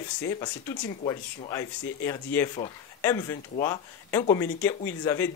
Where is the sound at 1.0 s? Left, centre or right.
Centre.